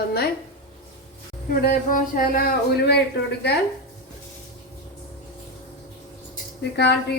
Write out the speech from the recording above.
ഇവിടെ ഇപ്പോൾ ശകല ഉലുവ ഇട്ട് കൊടുക്കാൻ. ഇത് 1/4.